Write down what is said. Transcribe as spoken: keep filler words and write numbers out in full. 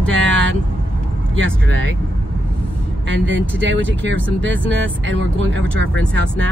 Dad yesterday. And then today we took care of some business and we're going over to our friend's house now.